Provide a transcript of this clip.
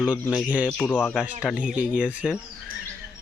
হলুদ মেঘে পুরো আকাশটা ঢেকে গিয়েছে।